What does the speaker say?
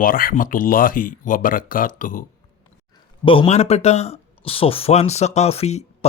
വറഹ്മത്തുള്ളാഹി വബറകാതുഹു. ബഹുമാനപ്പെട്ട സഫ്വാൻ സഖാഫി.